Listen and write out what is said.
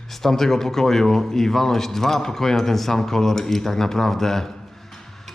Z tamtego pokoju i walnąć dwa pokoje na ten sam kolor i tak naprawdę.